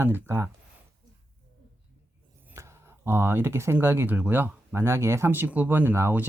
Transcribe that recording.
않을까 이렇게 생각이 들고요. 만약에 39번에 나오지